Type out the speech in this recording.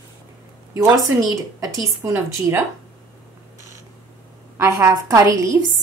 You also need a teaspoon of jeera. I have curry leaves.